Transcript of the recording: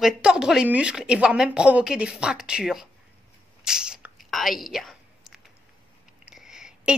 Tordre les muscles et voire même provoquer des fractures. Aïe. Et